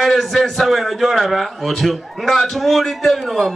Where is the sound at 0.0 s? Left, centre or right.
Centre.